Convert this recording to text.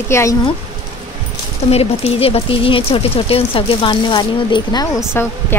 के आई हूँ। तो मेरे भतीजे भतीजी हैं छोटे छोटे, उन सबके बांधने वाली हूँ, देखना वो सब।